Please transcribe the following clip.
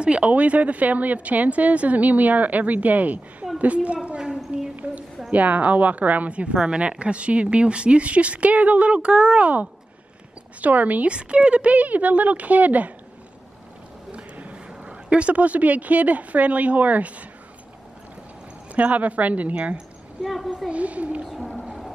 We always are the family of chances doesn't mean we are every day. Mom, can you walk around with me? Yeah, I'll walk around with you for a minute because you scare the little girl. Stormy, you scare the baby, the little kid. You're supposed to be a kid-friendly horse. He'll have a friend in here. Yeah, plus I hate to be strong.